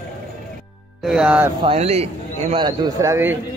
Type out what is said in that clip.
तो यार फाइनली ये हमारा दूसरा भी।